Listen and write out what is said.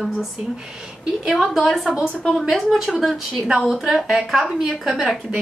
Assim. E eu adoro essa bolsa pelo mesmo motivo da outra, cabe minha câmera aqui dentro.